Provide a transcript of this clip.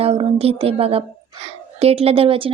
आवरून घेते. बघा, गेटला दरवाजे.